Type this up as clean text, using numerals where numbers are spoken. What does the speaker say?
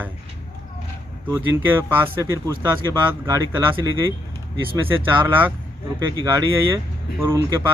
है। तो जिनके पास से फिर पूछताछ के बाद गाड़ी की तलाशी ली गई, जिसमें से 4 लाख रुपए की गाड़ी है ये, और उनके पास।